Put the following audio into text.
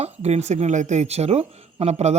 Green signal అయితే ఇచ్చారు మన ప్రధాని.